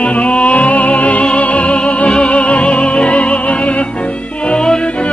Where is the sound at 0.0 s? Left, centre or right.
Left.